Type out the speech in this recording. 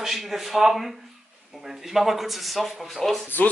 Verschiedene Farben. Moment, ich mach mal kurz das Softbox aus. So